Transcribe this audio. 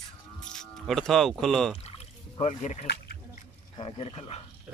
ওটা থাও, খোলো। খোল, গেট খোল। হ্যাঁ, গেট খোলো।